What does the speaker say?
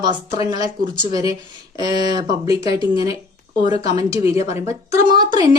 വസ്ത്രങ്ങളെ കുറിച്ച് വരെ പബ്ലിക്കായിട്ട് ഇങ്ങനെ ഓരോ കമന്റ് വരിക പറയുമ്പോൾ എത്രമാത്രം എന്നെ